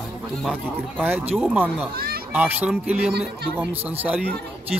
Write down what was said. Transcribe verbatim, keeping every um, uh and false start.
तो माँ की कृपा है, जो मांगा आश्रम के लिए हमने, देखो हम संसारी चीज।